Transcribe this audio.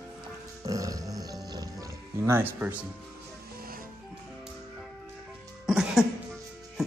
Be nice, Percy.